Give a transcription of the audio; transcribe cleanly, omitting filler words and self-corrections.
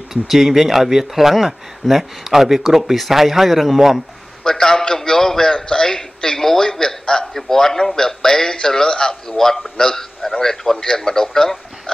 ជញ្ជីងវិញឲ្យវាថ្លឹងណា ឲ្យវាគ្រប់វិស័យហើយរឹងមាំ។ បើតាមខ្ញុំយល់ វាស្អីទី1 វាអភិវឌ្ឍហ្នឹង វាបេទៅលើអភិវឌ្ឍមនុស្ស អាហ្នឹងដែលធនធានមនុស្សហ្នឹង។